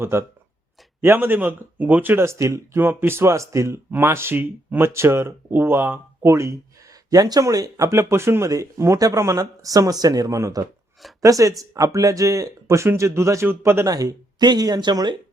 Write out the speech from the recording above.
होतात. यामध्ये मग गोचिड असतील किंवा पिसवा असतील, माशी, मच्छर, उवा, कोळी यांच्यामुळे आपल्या पशूंमध्ये मोठ्या प्रमाणात समस्या निर्माण होतात. तसेच आपल्या जे पशूंचे दुधाचे उत्पादन आहे तेही यांच्यामुळे.